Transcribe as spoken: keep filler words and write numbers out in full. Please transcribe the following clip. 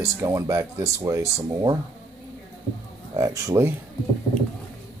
It's going back this way some more, actually.